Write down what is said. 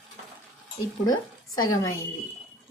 ఇప్పుడు సగం అయింది.